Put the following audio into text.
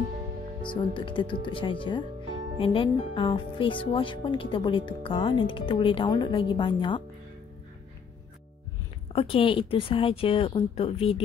So untuk kita tutup saja. And then face wash pun kita boleh tukar. Nanti kita boleh download lagi banyak. Okay, itu sahaja untuk video.